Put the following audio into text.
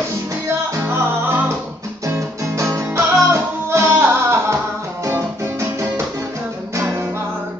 We are. Oh, wow. We're coming out of our